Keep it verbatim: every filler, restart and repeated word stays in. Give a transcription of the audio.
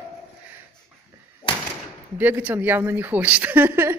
Бегать он явно не хочет.